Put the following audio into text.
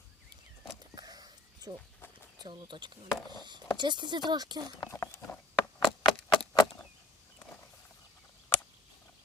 Так, цього лоточка треба чистити трошки.